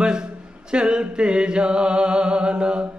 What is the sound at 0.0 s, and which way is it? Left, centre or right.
A capella, right.